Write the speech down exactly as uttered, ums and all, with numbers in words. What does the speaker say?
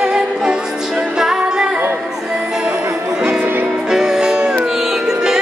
Powstrzymane łzy. Nigdy.